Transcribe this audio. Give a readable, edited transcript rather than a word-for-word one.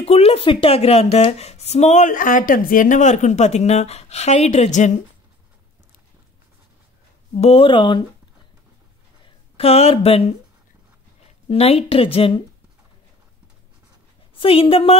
இதுக்குள்ளே ஃபிட் ஆகிற அந்த ஸ்மால் ஆட்டம்ஸ் என்னவா இருக்குன்னு பார்த்தீங்கன்னா hydrogen, boron, carbon, nitrogen. So இந்த மாதிரி.